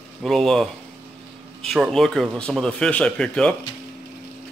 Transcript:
Little short look of some of the fish I picked up.